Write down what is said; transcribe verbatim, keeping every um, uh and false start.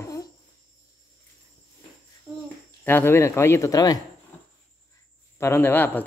¿Te vas a subir el caballito otra vez? ¿Para dónde va? ¿Para